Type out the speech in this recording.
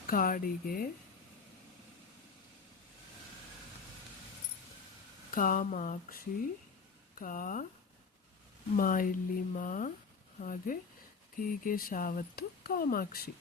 ಕಾಡಿಗೆ, ಕಾಮಾಕ್ಷಿ, ಕಾ ಮಾ ಇಲ್ಲಿ ಮಾ, ಹಾಗೆ ಕೀಗೆ ಶಾವತ್ತು ಕಾಮಾಕ್ಷಿ.